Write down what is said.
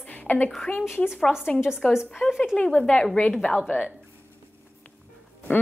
And the cream cheese frosting just goes perfectly with that red velvet.